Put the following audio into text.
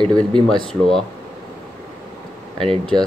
It will be much slower, and it just